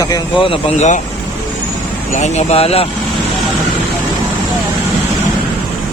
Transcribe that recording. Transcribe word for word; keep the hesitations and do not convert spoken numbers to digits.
Sasakyan ko, nabangga. Laking abala.